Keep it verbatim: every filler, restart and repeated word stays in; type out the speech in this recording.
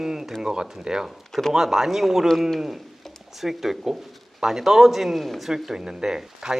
된 것 같은데요. 그동안 많이 오른 수익도 있고 많이 떨어진 수익도 있는데 강의.